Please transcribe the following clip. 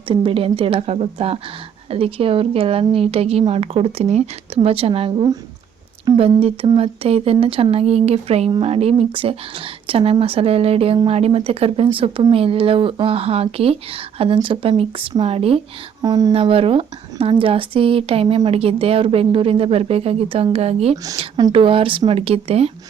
ತಿನ್ನಬೇಡಿ ಅಂತ ಹೇಳೋಕ್ಕಾಗುತ್ತಾ? ಅದಕ್ಕೆ ಅವ್ರಿಗೆಲ್ಲ ನೀಟಾಗಿ ಮಾಡಿಕೊಡ್ತೀನಿ. ತುಂಬ ಚೆನ್ನಾಗೂ ಬಂದಿತ್ತು. ಮತ್ತು ಇದನ್ನು ಚೆನ್ನಾಗಿ ಹಿಂಗೆ ಫ್ರೈ ಮಾಡಿ, ಮಿಕ್ಸ್ ಚೆನ್ನಾಗಿ ಮಸಾಲೆ ಎಲ್ಲ ಹಿಡಿಯೋಂಗೆ ಮಾಡಿ, ಮತ್ತು ಕರ್ಬೇವಿನ ಸೊಪ್ಪು ಮೇಲೆಲ್ಲ ಹಾಕಿ ಅದನ್ನು ಸ್ವಲ್ಪ ಮಿಕ್ಸ್ ಮಾಡಿ 1 ಅವರು. ನಾನು ಜಾಸ್ತಿ ಟೈಮೇ ಮಡಗಿದ್ದೆ. ಅವ್ರು ಬೆಂಗಳೂರಿಂದ ಬರಬೇಕಾಗಿತ್ತು, ಹಂಗಾಗಿ ಒಂದು 2 ಅವರ್ಸ್ ಮಡಗಿದ್ದೆ.